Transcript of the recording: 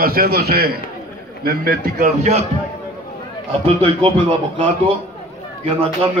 Μας έδωσε με την καρδιά του αυτό το οικόπεδο από κάτω για να κάνουμε.